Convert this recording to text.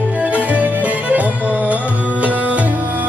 Aman.